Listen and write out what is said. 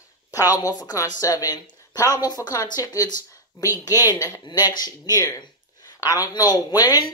Power Morphicon 7. Power Morphicon tickets begin next year. I don't know when.